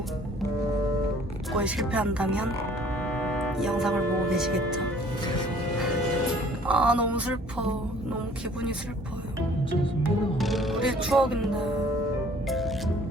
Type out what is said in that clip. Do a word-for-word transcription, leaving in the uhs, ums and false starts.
거에 실패한다면 이 영상을 보고 계시겠죠? 아, 너무 슬퍼. 너무 기분이 슬퍼요. 괜찮습니다. 우리의 추억인데.